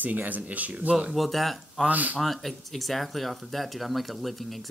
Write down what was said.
Seeing it as an issue. Well, that on exactly off of that, dude. I'm like a living example.